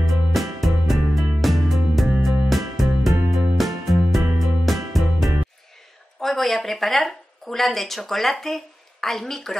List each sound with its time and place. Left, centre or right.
0.0 s music: centre
6.2 s a woman's voice: centre